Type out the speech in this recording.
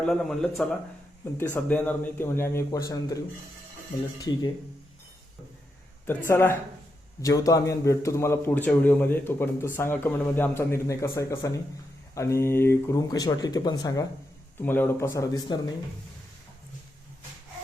वडिलांना म्हणलं चला, पण ते सध्या येणार नाही. ते म्हणले आम्ही एक वर्षानंतर येऊ. म्हणलं ठीक आहे. तर चला, जेवतो आम्ही आणि भेटतो तुम्हाला पुढच्या व्हिडिओमध्ये. तोपर्यंत सांगा कमेंटमध्ये आमचा निर्णय कसा आहे, कसा नाही आणि रूम कशी वाटली ते पण सांगा. तुम्हाला एवढा पसारा दिसणार नाही.